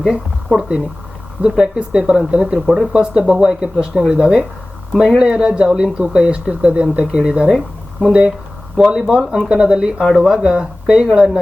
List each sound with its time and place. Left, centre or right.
0.0 s a woman's voice: centre
2.6 s speech: centre
2.9 s speech: centre